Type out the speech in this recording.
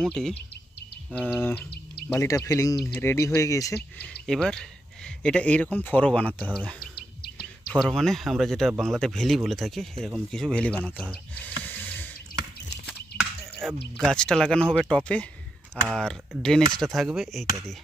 মোটামুটি বালিটা feeling ready হয়ে গিয়েছে। এবার এটা এইরকম ফরো বানাতে হবে। ফরো মানে আমরা যেটা বাংলাতে ভেলি বলে থাকি, এরকম কিছু ভেলি বানাতে হবে। গাছটা লাগানো হবে টপে, আর ড্রেনেজটা থাকবে এইটা দিয়ে।